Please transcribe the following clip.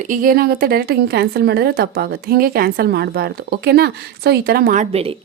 ಈಗ ಏನಾಗುತ್ತೆ, ಡೈರೆಕ್ಟ್ ಹಿಂಗೆ ಕ್ಯಾನ್ಸಲ್ ಮಾಡಿದ್ರೆ ತಪ್ಪಾಗುತ್ತೆ. ಹಿಂಗೆ ಕ್ಯಾನ್ಸಲ್ ಮಾಡಬಾರ್ದು, ಓಕೆನಾ? ಸೊ ಈ ಥರ ಮಾಡಬೇಡಿ.